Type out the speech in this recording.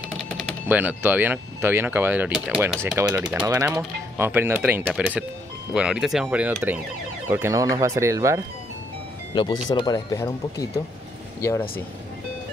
Bueno, todavía no acaba de la horita. Bueno, sí acaba de la horita. No ganamos, vamos perdiendo 30, pero ese... Bueno, ahorita sí vamos perdiendo 30, porque no nos va a salir el bar. Lo puse solo para despejar un poquito. Y ahora sí.